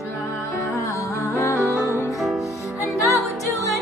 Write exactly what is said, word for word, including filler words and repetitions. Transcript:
Drown. And I would do.